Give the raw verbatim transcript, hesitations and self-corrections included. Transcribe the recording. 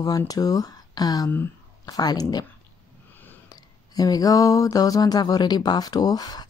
Move on to um, filing them. There we go. Those ones I've already buffed off.